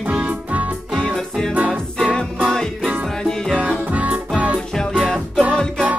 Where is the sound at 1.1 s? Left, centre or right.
Centre.